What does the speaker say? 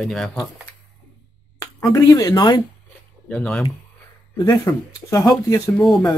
In your mouth. I'm going to give it a 9. Yeah, 9. They're different. So I hope to get some more.